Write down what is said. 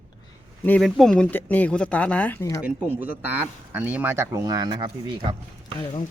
นี่เป็นปุ่มกุญแจนี่ push start นะนี่ครับ เป็นปุ่ม push start อันนี้มาจากโรงงานนะครับพี่ๆครับ เดี๋ยวต้อง